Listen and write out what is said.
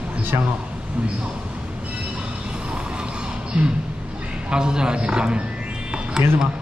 很香哦。它是再来点下面。点什么？